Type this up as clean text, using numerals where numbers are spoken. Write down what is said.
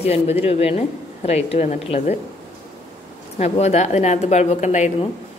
9 രൂപയാണ് റേറ്റ് വന്നിട്ടുള്ളത്. അപ്പോൾ അതാ അതിനകത്ത് ബൾബൊക്കെ ഉണ്ടായിരുന്നു.